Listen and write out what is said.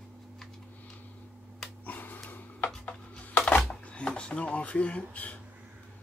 It's not off yet.